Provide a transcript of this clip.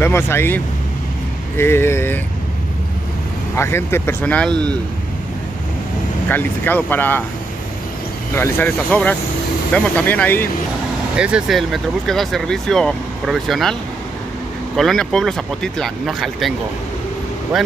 Vemos ahí agente personal calificado para realizar estas obras. Vemos también ahí, ese es el Metrobús que da servicio profesional, Colonia Pueblo Zapotitla, no Jaltenco. Bueno.